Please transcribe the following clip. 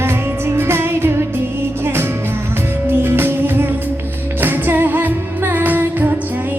จึงได้ดูดีขนาดนี้ แค่เธอหันมาก็ใจ